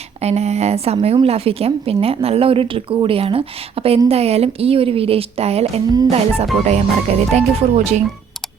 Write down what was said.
പിന്നെ സമയവും ലാഭിക്കാം, പിന്നെ നല്ല ഒരു ട്രിക്ക് കൂടിയാണ്. അപ്പോൾ എന്തായാലും ഈ ഒരു വീഡിയോ ഇഷ്ടമായാൽ എന്തായാലും സപ്പോർട്ട് ചെയ്യാൻ മറക്കരുത്. Thank you for watching.